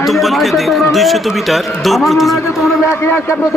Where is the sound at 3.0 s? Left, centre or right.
Left.